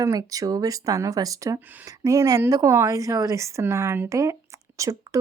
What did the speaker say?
మీకు చూపిస్తాను ఫస్ట్. నేను ఎందుకు వాయిస్ ఓవర్ ఇస్తున్నా అంటే చుట్టూ.